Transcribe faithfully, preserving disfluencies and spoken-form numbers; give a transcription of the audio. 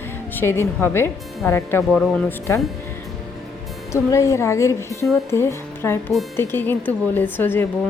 সেই দিন হবে আর একটা বড় অনুষ্ঠান। তোমরা এর আগের ভিডিওতে প্রায় প্রত্যেকেই কিন্তু বলেছো যে বোন।